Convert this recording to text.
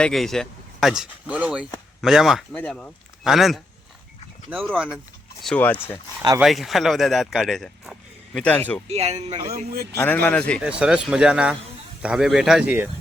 ગઈ છે આજ. બોલો ભાઈ. મજામાં? મજામાં. આનંદ? નવરો આનંદ. શું વાત છે! આ ભાઈ કેટલા બધા દાંત કાઢે છે. મિતાંશુ? એ આનંદમાં નથી. આનંદમાં નથી. સરસ મજાના ધાબે બેઠા છીએ.